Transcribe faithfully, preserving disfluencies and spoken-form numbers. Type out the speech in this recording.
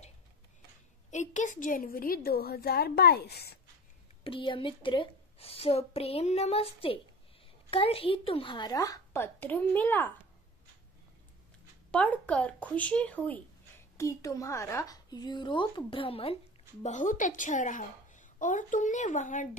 इक्कीस जनवरी दो हज़ार बाईस। प्रिय मित्र, सप्रेम नमस्ते। कल ही तुम्हारा पत्र मिला। पढ़कर खुशी हुई कि तुम्हारा यूरोप भ्रमण बहुत अच्छा रहा और तुमने वहां।